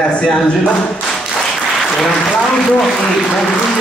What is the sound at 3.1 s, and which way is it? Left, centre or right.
Speech, centre.